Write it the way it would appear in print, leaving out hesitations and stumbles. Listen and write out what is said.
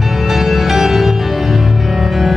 (no speech)